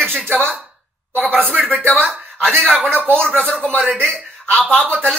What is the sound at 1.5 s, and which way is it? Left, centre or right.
Speech, centre.